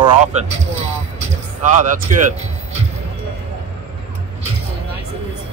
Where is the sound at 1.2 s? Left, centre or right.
Right.